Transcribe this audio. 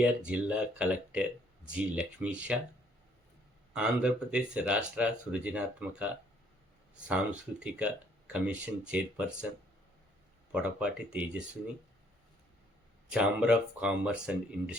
జిల్లా collector G Lakshmisha, Andhra Pradesh రాష్ట్ర సృజనాత్మక సాంస్కృతిక commission chairperson Podapati Tejaswini, chamber of commerce and industry.